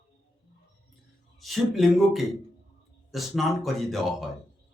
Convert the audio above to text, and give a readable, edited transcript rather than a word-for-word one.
শিবলিঙ্গকে স্নান করিয়ে দেওয়া হয়।